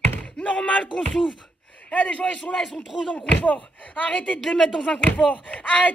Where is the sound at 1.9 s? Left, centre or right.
Left.